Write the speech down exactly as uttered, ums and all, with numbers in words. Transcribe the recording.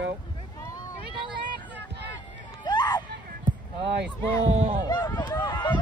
Here we go, Lex. Nice ball.